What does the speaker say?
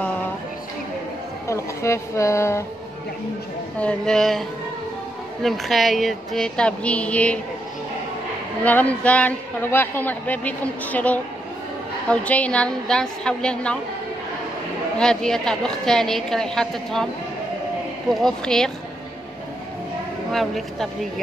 القفاف، المخايد، les tabliers رمضان. رواحوا مرحبا بكم تشرو، او جاينا رمضان صحاو لهنا. هذه تاع الأخت تاني راهي حاطتهم pour offrir. هاوليك طابليه.